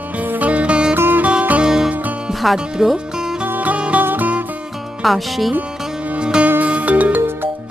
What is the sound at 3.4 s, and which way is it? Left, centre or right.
Music, right.